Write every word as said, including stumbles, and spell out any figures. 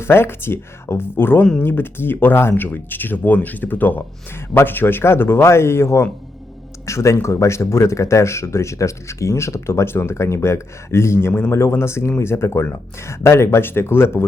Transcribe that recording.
Ефекті урон ніби такий оранжевий чи червоний, щось типу того. Бачу чувачка, добиває його. Швиденько, як бачите, буря така теж, до речі, теж трошки інша, тобто, бачите, вона така ніби як лініями намальована синіми, і це прикольно. Далі, як бачите, коли.